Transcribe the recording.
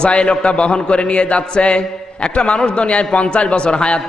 এই লোকটা বহন করে নিয়ে যাচ্ছে। একটা মানুষ দুনিয়ায় 50 বছর হায়াত।